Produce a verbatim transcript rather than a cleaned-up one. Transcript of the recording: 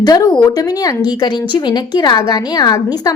ఇద్దరూ ఓటమిని అంగీకరించి వెనక్కి రాగానే ఆ అగ్ని.